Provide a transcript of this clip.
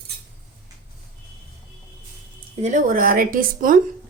இதில் ஒரு அரை டீஸ்பூன்.